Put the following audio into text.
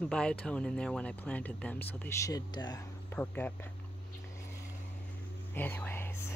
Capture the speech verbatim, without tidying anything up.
Biotone in there when I planted them, so they should uh, perk up. Anyways.